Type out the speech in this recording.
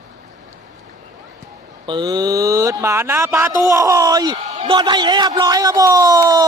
เปิดมาหน้าประตูโอ้ยโดนไปเรียบร้อยครับโอ้